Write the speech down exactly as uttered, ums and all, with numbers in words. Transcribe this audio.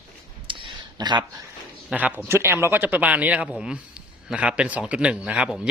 นะครับ นะครับผมชุดแอมป์เราก็จะประมาณนี้นะครับผม นะครับเป็น สองจุดหนึ่ง นะครับผม